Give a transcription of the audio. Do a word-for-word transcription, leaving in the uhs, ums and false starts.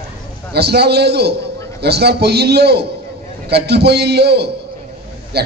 కష్టాలు లేదు, కష్టాలు పొయ్యిల్లు, కట్లు పొయ్యిల్లు.